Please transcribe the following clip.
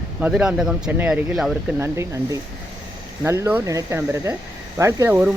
மதுராந்தகம், சென்னை அருகில். அவருக்கு நன்றி நன்றி. நல்லோர் நினைத்த நம்பருக்கு வாழ்க்கையில் ஒரு.